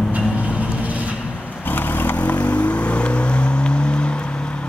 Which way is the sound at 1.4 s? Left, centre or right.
Left.